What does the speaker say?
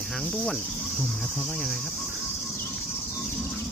หางด้วนหมายความว่ายังไงครับ